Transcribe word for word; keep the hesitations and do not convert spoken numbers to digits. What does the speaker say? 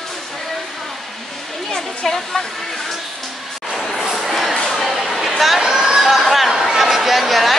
Ini ada ceret mah. Kita kelaparan, habis jalan-jalan.